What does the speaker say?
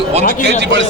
1 KG.